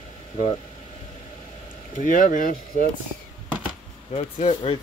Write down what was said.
But yeah, man, that's it right